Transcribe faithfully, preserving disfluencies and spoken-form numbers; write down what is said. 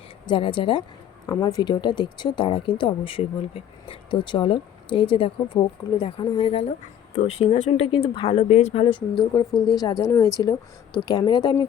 যারা যারা আমার ভিডিওটা দেখছো তারা কিন্তু অবশ্যই বলবে। তো চলো, এই যে দেখো ভোগগুলো দেখানো হয়ে গেল। তো সিংহাসনটা কিন্তু ভালো, বেশ ভালো সুন্দর করে ফুল দিয়ে সাজানো হয়েছিল। তো ক্যামেরাতে আমি।